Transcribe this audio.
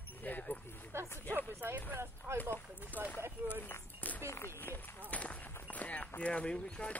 You made a booking, did you? That's the trouble. It's like everyone has time off and it's like everyone's busy. It's hard. Yeah. Yeah, I mean, we tried.